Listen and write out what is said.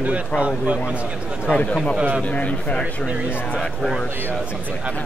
Would probably want to try to come up with a manufacturing, yeah, of course.